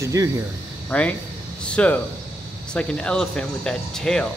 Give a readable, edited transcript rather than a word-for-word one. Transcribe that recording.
To do here, right? So it's like an elephant with that tail.